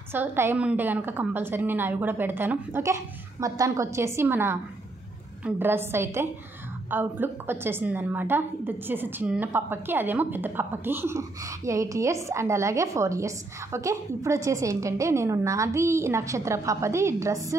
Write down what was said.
So time ఉంటే కనుక compulsory నేను అవి కూడా పెడతాను. ఓకే, మొత్తానికి వచ్చేసి మన డ్రెస్ అయితే అవుట్లుక్ వచ్చేసింది అనమాట. ఇది వచ్చేసి చిన్న పాపకి, అదేమో పెద్ద పాపకి, 8 ఇయర్స్ అండ్ అలాగే 4 ఇయర్స్. ఓకే, ఇప్పుడు వచ్చేసి ఏంటంటే నేను నాది నక్షత్ర పాపది డ్రెస్.